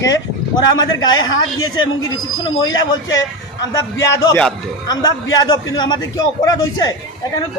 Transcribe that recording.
ওরা আমাদের গায়ে হাত দিয়েছে এবং কি রিসেপশনের মহিলা বলছে আমরা বিয়াদব, বিয়াদব। আমরা বিয়াদব, কিন্তু আমাদের কি অপরাধ হয়েছে এখানে?